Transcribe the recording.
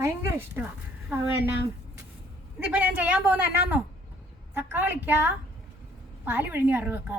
ഭയങ്കര ഇഷ്ടമാണ്. അത് എന്നാ ഇതിപ്പോൾ ഞാൻ ചെയ്യാൻ പോകുന്ന എന്നാന്നോ, തക്കാളിക്ക പാല് പിഴിഞ്ഞ് കറി വെക്കാം.